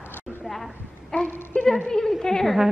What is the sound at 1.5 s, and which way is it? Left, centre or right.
Speech, left.